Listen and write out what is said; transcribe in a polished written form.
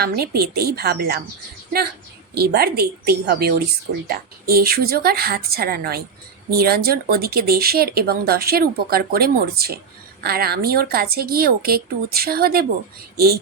সামনে পেতেই ভাবলাম, না, এবার দেখতেই হবে ওর স্কুলটা। এ সুযোগ আর হাতছাড়া নয়। নিরঞ্জন ওদিকে দেশের এবং দশের উপকার করে মরছে, আর আমি ওর কাছে গিয়ে ওকে একটু উৎসাহ দেব, এই।